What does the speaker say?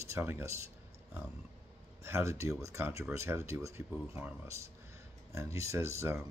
Telling us how to deal with controversy, how to deal with people who harm us. And he says,